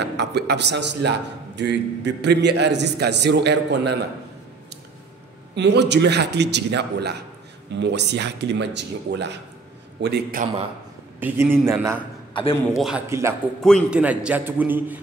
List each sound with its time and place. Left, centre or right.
0.0 s a man's voice: right
5.5 s a man's voice: right
11.1 s a man's voice: centre